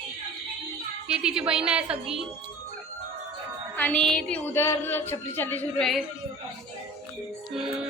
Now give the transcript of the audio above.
ही तिची बहीण आहे सगळी आणि ती उदर छपरी चाली सुरू आहे.